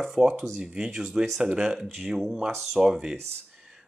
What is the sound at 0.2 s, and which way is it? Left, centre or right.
Speech, right.